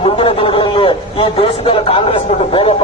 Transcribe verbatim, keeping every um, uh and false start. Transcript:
ಮುಂದಿನ ದಿನಗಳಲ್ಲಿ ಈ ದೇಶದಲ್ಲಿ ಕಾಂಗ್ರೆಸ್ ಬಿಟ್ಟು ಬೇರೆ.